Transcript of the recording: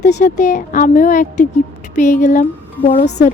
সাথে সাথে আমিও একটা গিফট পেয়ে গেলাম, বড়।